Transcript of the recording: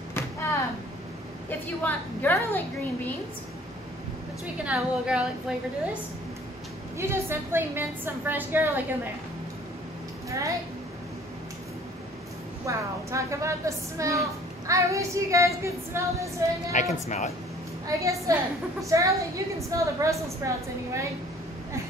If you want garlic green beans, which we can add a little garlic flavor to this, you just simply mince some fresh garlic in there. All right? Wow, talk about the smell. I wish you guys could smell this right now. I can smell it. I guess, Charlotte, you can smell the Brussels sprouts anyway.